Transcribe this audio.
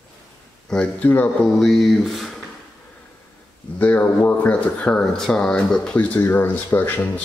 And I do not believe they are working at the current time, but please do your own inspections.